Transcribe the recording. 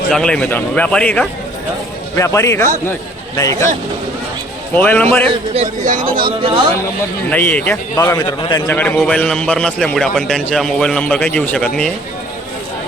चांगलं आहे मित्रांनो. व्यापारी आहे का? व्यापारी आहे का? नाही का? मोबाईल नंबर आहे? नाही आहे क्या? बघा मित्रांनो, त्यांच्याकडे मोबाईल नंबर नसल्यामुळे आपण त्यांच्या मोबाईल नंबर काही घेऊ शकत नाही.